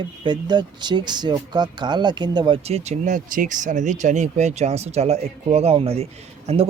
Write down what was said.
పెద్ద చిక్స్ యొక్క కాళ్ళ కింద వచ్చి చిన్న చిక్స్ అనేది చనిపోయే ఛాన్స్ చాలా ఎక్కువగా ఉన్నది. అందుకు.